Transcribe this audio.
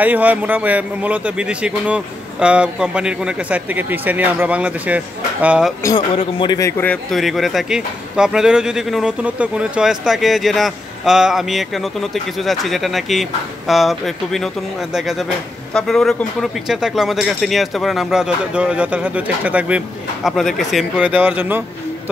তাই হয় মূলত বিদেশি কোনো কোম্পানির কোনো একটা সাইট থেকে পিকচার নিয়ে আমরা বাংলাদেশে ওরকম মডিফাই করে তৈরি করে থাকি। তো আপনাদেরও যদি কোনো নতুনত্ব কোনো চয়েস থাকে যে না আমি একটা নতুনত্ব কিছু যাচ্ছি যেটা নাকি খুবই নতুন দেখা যাবে, তো আপনারা ওরকম কোনো পিকচার থাকলে আমাদের কাছে নিয়ে আসতে পারেন। আমরা যথাসাধ্য চেষ্টা থাকবে আপনাদেরকে সেম করে দেওয়ার জন্য। তো।